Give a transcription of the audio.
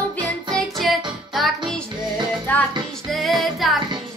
więcej cię. Tak mi źle, tak mi źle, tak mi źle.